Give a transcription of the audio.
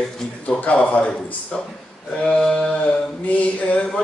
Mi toccava fare questo. Mi voglio